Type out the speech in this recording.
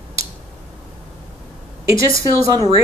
It just feels unreal.